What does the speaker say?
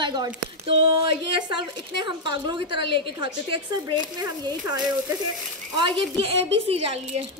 My God, तो ये सब इतने हम पागलों की तरह लेके खाते थे, अक्सर ब्रेक में हम यही खा रहे होते थे। और ये ABC जाली है।